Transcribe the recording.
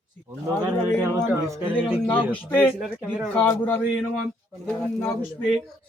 অন্ধকার হয়ে গেলে আবার পরিষ্কার হয়ে গেলে গন্ধা পুষ্পে দীক্ষা গুরবে নমঃ। গন্ধা পুষ্পে।